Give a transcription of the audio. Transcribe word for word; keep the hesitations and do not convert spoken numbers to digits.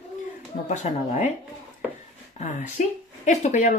No pasa nada, ¿eh? Así. Esto que ya lo